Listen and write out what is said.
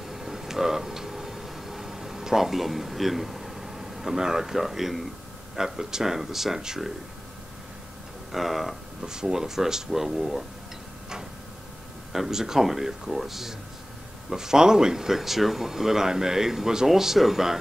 Problem in America at the turn of the century, before the First World War. And it was a comedy, of course. Yes. The following picture that I made was also about